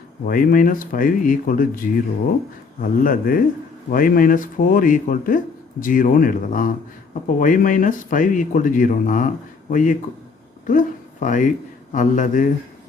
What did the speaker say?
Y minus 5 equal to 0 அல்லது y minus 4 equal to 0ன்னு எழுதலாம். அப்போ y minus 5 equal to 0னா Y equal to 5 அல்லது.